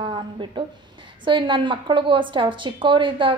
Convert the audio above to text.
ಅಂದ್ಬಿಟ್ಟು. ಸೊ ಇನ್ನು ನನ್ನ ಮಕ್ಕಳಿಗೂ ಅಷ್ಟೇ, ಅವ್ರು ಚಿಕ್ಕವರಿದ್ದಾಗ.